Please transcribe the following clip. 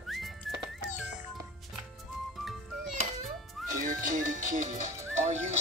Here, kitty, kitty, are you